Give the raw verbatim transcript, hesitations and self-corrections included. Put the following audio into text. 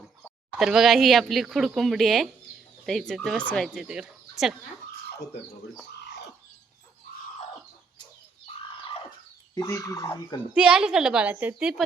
तर बघा, ही आपली खुडकुंबडी आहे. तर हिचं ते बसवायचं तिकडं. चल. ती अलीकडलं बाळा, ते ते.